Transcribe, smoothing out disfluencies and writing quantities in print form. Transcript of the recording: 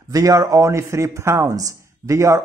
They are only £3. They are.